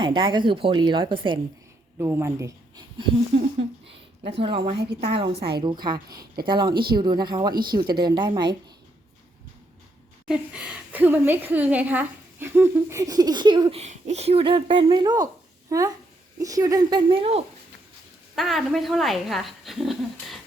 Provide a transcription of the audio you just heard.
ไหนได้ก็คือโพลี100%ดูมันดิ แล้วทดลองมาให้พี่ต้าลองใส่ดูค่ะ เดี๋ยวจะลอง EQ ดูนะคะว่า EQ จะเดินได้ไหม คือมันไม่คือไงคะ EQ EQ เดินเป็นไหมลูก ฮะ EQ เดินเป็นไหมลูก ต้าไม่เท่าไหร่ค่ะ